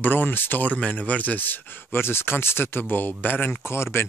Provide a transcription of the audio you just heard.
Braun Strowman versus Constable Baron Corbin.